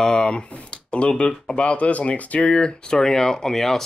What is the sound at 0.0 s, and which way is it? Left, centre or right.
Speech, centre.